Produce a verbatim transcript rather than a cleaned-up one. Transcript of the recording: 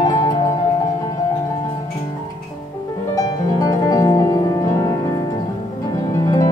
(no speech)